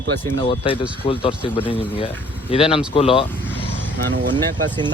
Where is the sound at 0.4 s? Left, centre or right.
Centre.